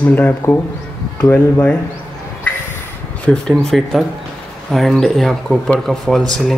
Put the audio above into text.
मिल रहा है आपको 12 बाय 15 फीट तक। एंड ये आपको ऊपर का फॉल सीलिंग।